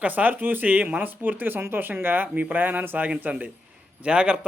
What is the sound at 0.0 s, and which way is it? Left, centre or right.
Speech, right.